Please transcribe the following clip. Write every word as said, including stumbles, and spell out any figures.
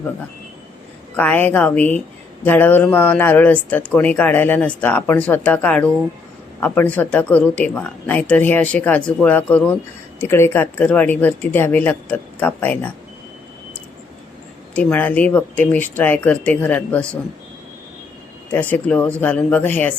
बघा काय गावी झाडावर मग नारळ असतात, कोणी काढायला नसतं. आपण स्वतः काढू, आपण स्वतः करू तेव्हा, नाहीतर हे असे काजू गोळा करून तिकडे कातकरवाडीवरती द्यावे लागतात कापायला. ती म्हणाली, बघते मी, ट्राय करते घरात बसून. ते असे ग्लोव्ज घालून बघा हे असे.